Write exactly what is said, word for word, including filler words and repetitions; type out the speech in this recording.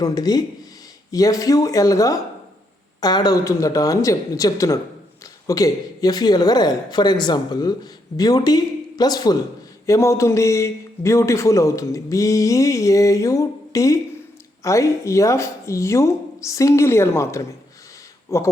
అనేటువంటిది ఎఫ్యుఎల్గా యాడ్ అవుతుందట అని చెప్ చెప్తున్నాడు. ఓకే, ఎఫ్యుఎల్గా రాయాలి. For example, beauty plus full ఏమవుతుంది? బ్యూటిఫుల్ అవుతుంది. B E A U T I F U single L మాత్రమే. ఒక.